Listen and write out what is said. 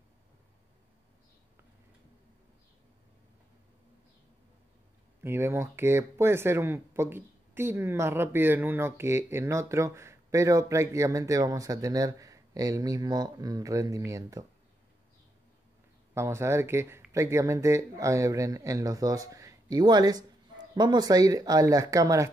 Y vemos que puede ser un poquitín más rápido en uno que en otro, pero prácticamente vamos a tener el mismo rendimiento. Vamos a ver que prácticamente abren en los dos iguales. Vamos a ir a las cámaras.